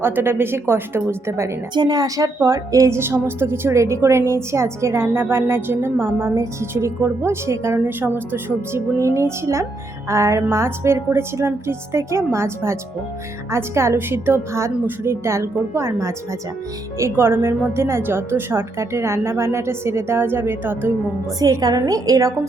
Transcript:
অতটা বেশি কষ্ট বুঝতে পারি না। কিচেনে আসার পর এই যে সমস্ত কিছু রেডি করে নিয়েছি। আজকে রান্না বান্নার জন্য মামামের খিচুড়ি করব, সে কারণে সমস্ত সবজি বুনিয়ে নিয়েছিলাম আর মাছ বের করেছিলাম ফ্রিজ থেকে, মাছ ভাজবো। আজকে আলু সিদ্ধ ভাত, মুসুরির ডাল করব আর মাছ ভাজা। এই গরমের মধ্যে না যত শর্টকাটে রান্না বান্নাটা সেরে দেওয়া যাবে ততই মঙ্গল। সেই কারণে এরকম।